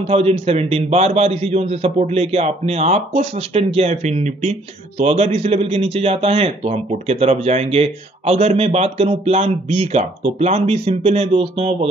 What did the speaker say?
1017 बार बार इसी जोन से सपोर्ट लेके अपने आप को सस्टेन किया है फिन निफ्टी। तो अगर इस लेवल के नीचे जाता है तो हम पुट के तरफ जाएंगे। अगर मैं बात करूं प्लान बी का, तो plan B simple है दोस्तों।